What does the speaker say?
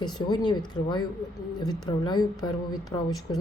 Сьогодні відправляю перву відправочку.